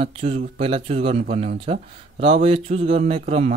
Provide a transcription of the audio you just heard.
पहिला चुज गर्नुपर्ने हुन्छ। र अब यो चुज गर्ने क्रममा।